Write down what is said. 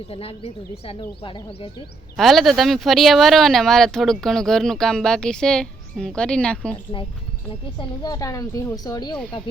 તો નાખ દીધું, દિશા ન ઉપાડે હગેથી. હાલો તો તમે ફરિયા વારો અને મારે થોડુંક ઘણું ઘરનું કામ બાકી છે, હું કરી નાખું. નાખ. અને કિશન જો ટાણામાં ભીહું છોડ્યું.